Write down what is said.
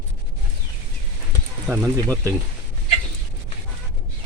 แต่มันสิบ่ตึง